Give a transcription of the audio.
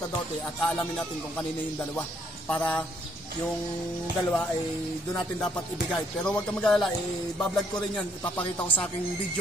Dote at aalamin natin kung kanino yung dalawa para yung dalawa ay doon natin dapat ibigay. Pero huwag ka mag-alala, i-vlog ko rin yan. Ipapakita ko sa aking video.